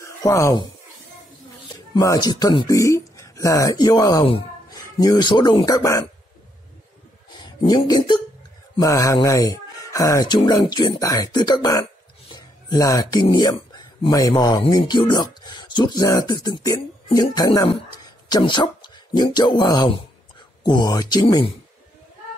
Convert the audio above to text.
Hoa hồng, mà chỉ thuần túy là yêu hoa hồng như số đông các bạn. Những kiến thức mà hàng ngày Hà Trung đang truyền tải tới các bạn là kinh nghiệm mày mò nghiên cứu được, rút ra từ thực tiễn những tháng năm chăm sóc những chậu hoa hồng của chính mình.